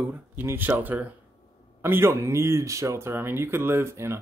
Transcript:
You need shelter. I mean, you don't need shelter. I mean, you could live in a